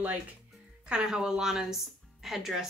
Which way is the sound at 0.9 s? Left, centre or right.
Centre.